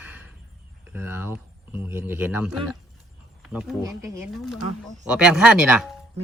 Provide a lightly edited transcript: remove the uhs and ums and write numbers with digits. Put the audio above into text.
เออเอาหมูเห็นก็เห็นน้ำทันละ น้องปู เห็นก็เห็นน้องเบิ่ง ว่าแป้งท่านี่นะ